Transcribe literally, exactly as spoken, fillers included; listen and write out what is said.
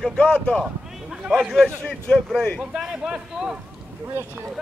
Gata! A greșit, ce vrei? Bogdane, bați tu?